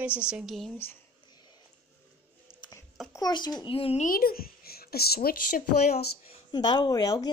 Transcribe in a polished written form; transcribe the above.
Sister games. Of course, you need a Switch to play also Battle Royale.